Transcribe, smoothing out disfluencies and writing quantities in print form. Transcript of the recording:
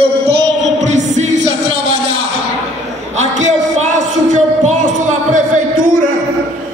O povo precisa trabalhar. Aqui eu faço o que eu posso na prefeitura.